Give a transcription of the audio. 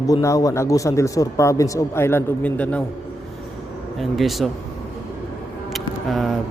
Bunawan, Agusan del Sur, Province of Island of Mindanao. Ayan guys, so.